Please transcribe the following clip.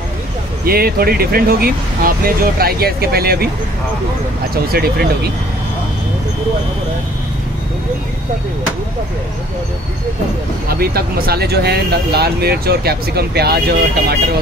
ये थोड़ी डिफरेंट होगी, आपने जो ट्राई किया इसके पहले अभी, अच्छा उससे डिफरेंट होगी। अभी तक मसाले जो हैं लाल मिर्च और कैप्सिकम, प्याज और टमाटर।